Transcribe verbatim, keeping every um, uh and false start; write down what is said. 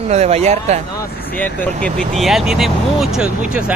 De Vallarta. Ah, no, sí es cierto, porque Pitillal tiene muchos, muchos